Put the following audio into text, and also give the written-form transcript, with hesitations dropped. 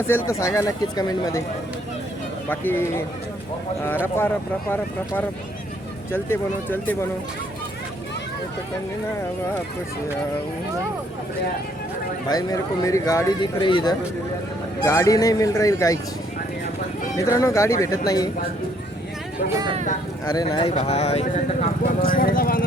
असेल तर सांगा नक्कीच कमेंटमध्ये. बाकी रपारप रपारप रपारप चलते बनो, चलते बनो. तो कंगना वापस आऊंगा. भाई, मेरे को मेरी गाड़ी दिख रही इधर, गाड़ी नहीं मिल रही गाइस. मित्रांनो, गाडी भेटत नाही. अरे नाही भाई.